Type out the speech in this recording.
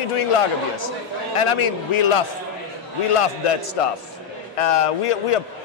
Doing lager beers. And I mean, we love that stuff. We are.